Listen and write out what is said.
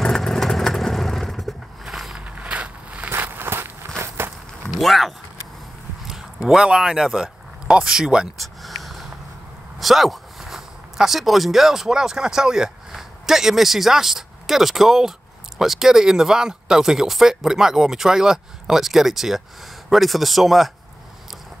Well, I never. Off she went. So, that's it, boys and girls. What else can I tell you? Get your missus asked, get us called. Let's get it in the van. Don't think it'll fit, but it might go on my trailer, and let's get it to you. Ready for the summer.